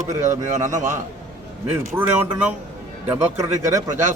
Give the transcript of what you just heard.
కదా మేము అన్నామా? మేము ఇప్పుడు ఏమంటున్నాం, డెమోక్రటిక్గానే ప్రజా.